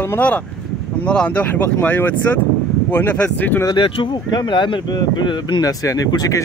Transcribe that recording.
المنارة عندها واحد الوقت معين وتسد، وهنا في هذا الزيتون هذا اللي تشوفوه كامل عامل بالناس، يعني كلشي.